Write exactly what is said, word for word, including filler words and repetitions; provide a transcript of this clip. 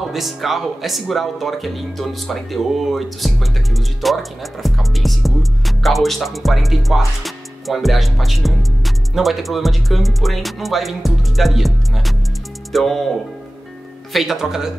Desse carro é segurar o torque ali em torno dos quarenta e oito, cinquenta quilos de torque, né, para ficar bem seguro. O carro hoje está com quarenta e quatro, com a embreagem patinando. Não vai ter problema de câmbio, porém não vai vir tudo que daria, né? Então, feita a troca